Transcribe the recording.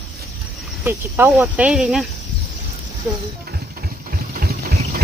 Thì chỉ bao qua té đi nè.